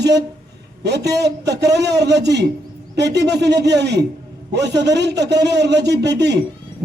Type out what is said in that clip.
येथे तक्रारी अर्जाची पेटी बसवण्यात यावी व सदरील तक्रारी अर्जाची पेटी.